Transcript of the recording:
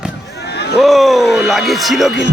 ও লাগিয়েছিল কিন্তু।